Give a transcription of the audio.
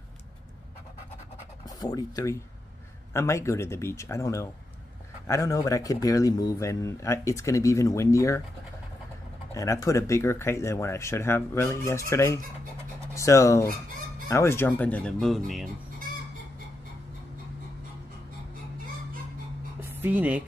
43. I might go to the beach. I don't know. I don't know, but I could barely move, and it's going to be even windier. And I put a bigger kite than what I should have, really, yesterday. So I was jumping to the moon, man. Phoenix.